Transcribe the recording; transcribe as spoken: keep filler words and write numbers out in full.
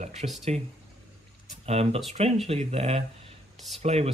Electricity. Um, but strangely, their display was